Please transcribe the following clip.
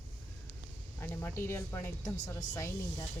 અને મટીરિયલ પણ એકદમ સરસ શાઇનિંગ આપે.